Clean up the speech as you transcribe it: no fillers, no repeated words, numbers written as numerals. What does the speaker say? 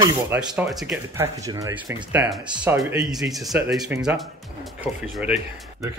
Tell you what, they've started to get the packaging of these things down. It's so easy to set these things up. Oh, coffee's ready. Look